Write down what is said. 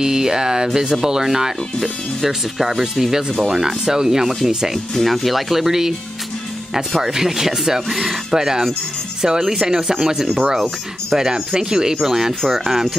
Visible or not, their subscribers be visible or not. So, you know, what can you say? You know, if you like Liberty, that's part of it, I guess. So, but, so at least I know something wasn't broke. But thank you, Apriland, for